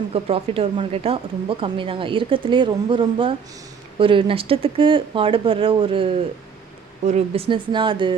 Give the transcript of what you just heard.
நமக்கு ப்ராஃபிட் வருமானு கேட்டால் ரொம்ப கம்மி தாங்க. இருக்கிறதுலே ரொம்ப ரொம்ப ஒரு நஷ்டத்துக்கு பாடுபடுற ஒரு பிஸ்னஸ்னால் அது.